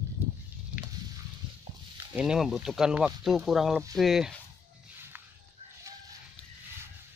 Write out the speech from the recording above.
Ini membutuhkan waktu kurang lebih.